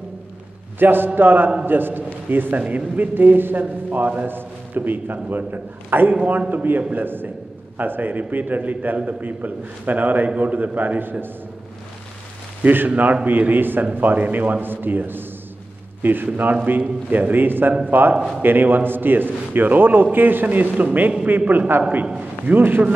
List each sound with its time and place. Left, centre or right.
0.7 s a man's voice: right
12.6 s a man's voice: right